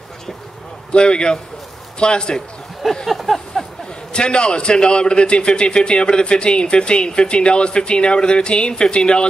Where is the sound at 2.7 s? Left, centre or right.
Centre.